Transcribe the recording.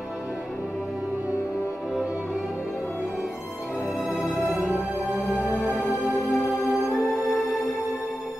(no speech)